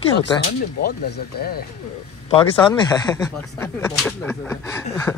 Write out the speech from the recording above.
क्या होता है? पाकिस्तान में बहुत लज्जत है। पाकिस्तान में है। पाकिस्तान में बहुत लज्जत है।